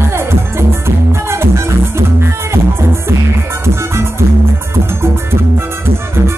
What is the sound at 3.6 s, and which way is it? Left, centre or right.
Music, right.